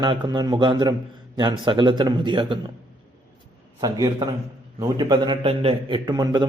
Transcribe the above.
ആക്കുന്നവൻ മുഖാന്തരം ഞാൻ സകലത്തിനും മതിയാകുന്നു. സങ്കീർത്തനം 118-ന്റെ 8-9.